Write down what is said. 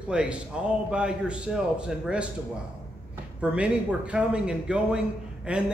Place all by yourselves and rest a while. For many were coming and going, and